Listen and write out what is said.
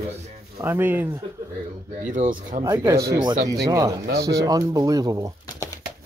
I mean, Beatles come together, I gotta see what these are. This is unbelievable.